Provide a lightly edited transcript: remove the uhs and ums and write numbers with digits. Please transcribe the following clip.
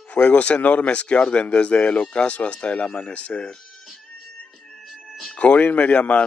Fuegos enormes que arden desde el ocaso hasta el amanecer. Corin Meriaman